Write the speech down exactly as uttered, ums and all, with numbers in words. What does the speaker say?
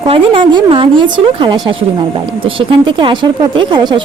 কয়দিন আগে মা গিয়েছিল খালা শাশুড়ি মার বাড়ি, তো সেখান থেকে আসার পথে খালা শাশুড়ি।